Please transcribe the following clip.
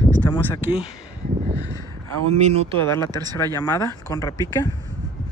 Estamos aquí a un minuto de dar la tercera llamada con repique.